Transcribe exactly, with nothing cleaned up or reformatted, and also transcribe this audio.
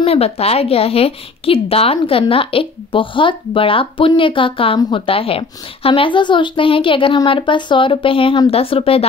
में बताया गया है कि दान करना एक बहुत बड़ा पुण्य का काम होता है। हम ऐसा सोचते हैं कि अगर हमारे पास सौ रुपए हैं, हम दस रुपए।